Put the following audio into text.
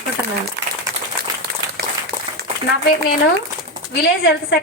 అనుకుంటున్నాను. నా పేరు, నేను విలేజ్ హెల్త్.